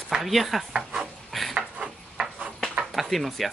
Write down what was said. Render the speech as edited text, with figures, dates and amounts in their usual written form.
Viejas. Así no se hace.